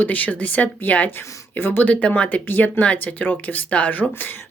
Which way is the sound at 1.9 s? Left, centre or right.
Left.